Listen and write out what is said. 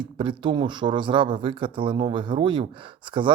При тому, що розраби викатили нових героїв, сказати.